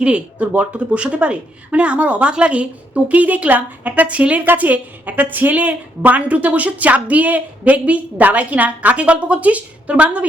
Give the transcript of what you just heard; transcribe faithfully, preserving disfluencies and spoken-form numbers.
কিরে, তোর বর তোকে পোষাতে পারে? মানে আমার অবাক লাগে, তোকেই দেখলাম একটা ছেলের কাছে, একটা ছেলের বান্টুতে বসে চাপ দিয়ে দেখবি দাঁড়ায় কিনা। কাকে গল্প করছিস? তোর বান্ধবী?